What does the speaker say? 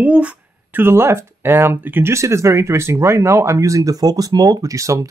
Move to the left, and you can just see that's very interesting. Right now I'm using the focus mode, which is something